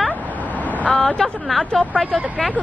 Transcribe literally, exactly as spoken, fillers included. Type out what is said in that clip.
អឺចុះចំណោទចូលព្រៃចូលចការគឺ។